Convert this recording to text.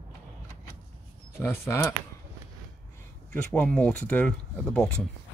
So that's that. Just one more to do at the bottom.